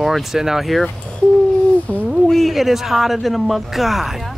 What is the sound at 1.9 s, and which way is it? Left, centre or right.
Speech, left.